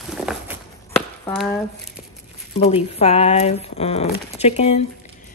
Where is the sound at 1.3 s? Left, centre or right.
Centre.